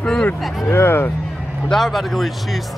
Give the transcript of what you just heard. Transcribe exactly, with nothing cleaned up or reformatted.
Food. Yeah. Well, now we're about to go eat cheese.